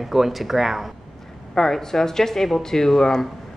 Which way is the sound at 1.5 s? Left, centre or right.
Centre.